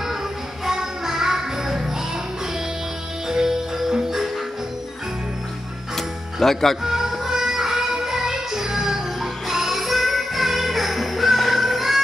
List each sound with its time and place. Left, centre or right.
0.7 s music: centre
3.4 s music: centre
5.9 s music: centre
6.8 s music: centre